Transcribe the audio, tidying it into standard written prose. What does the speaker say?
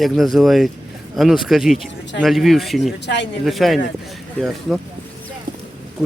Як називають? А ну скажіть, на Львівщині. Звичайний. Звичайний. Ясно.